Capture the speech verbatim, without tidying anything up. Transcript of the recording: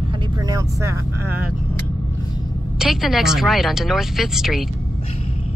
How do you pronounce that? Uh, Take the next right onto North fifth Street.